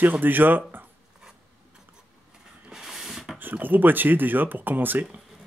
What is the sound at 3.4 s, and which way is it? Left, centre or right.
Speech, right.